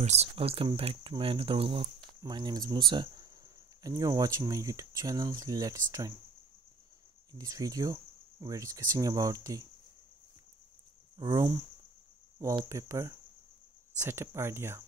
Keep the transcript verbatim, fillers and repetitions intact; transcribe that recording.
Welcome back to my another vlog. My name is Musa and you are watching my YouTube channel, The Latest Trend. In this video we are discussing about the room wallpaper setup idea.